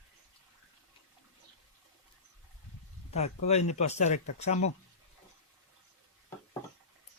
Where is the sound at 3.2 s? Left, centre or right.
Centre.